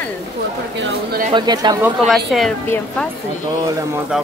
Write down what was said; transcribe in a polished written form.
Pues porque a uno le Porque tampoco va a ser bien fácil. Todos le hemos dado.